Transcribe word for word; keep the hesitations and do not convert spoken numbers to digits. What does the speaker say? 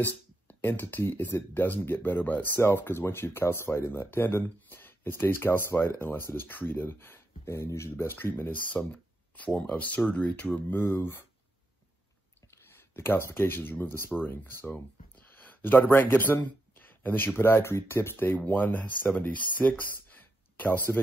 This entity is it doesn't get better by itself, because once you've calcified in that tendon, it stays calcified unless it is treated. And usually the best treatment is some form of surgery to remove the calcifications, remove the spurring. So this is Doctor Brant Gibson, and this is your Podiatry Tips Day one seventy-six, calcific.